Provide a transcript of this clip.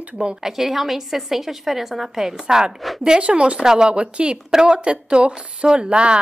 Bom. É que ele realmente você sente a diferença na pele, sabe? Deixa eu mostrar logo aqui, protetor solar.